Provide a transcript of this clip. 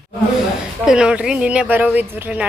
ಇದು ನೋಡ್ರಿ, ನಿನ್ನೆ ಬರೋವಿದ್ರಿ.